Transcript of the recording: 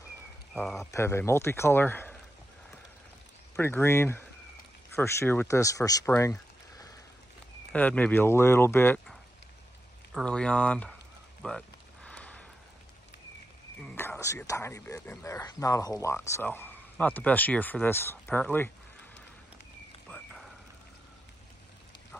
Peve multicolor, pretty green. First year with this, first spring. Had maybe a little bit early on, but you can kind of see a tiny bit in there. Not a whole lot, so not the best year for this apparently, but